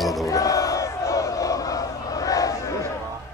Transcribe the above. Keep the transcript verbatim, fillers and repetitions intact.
Zadowoleni.